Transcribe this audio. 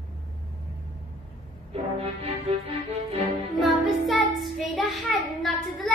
Mama said straight ahead, not to the left.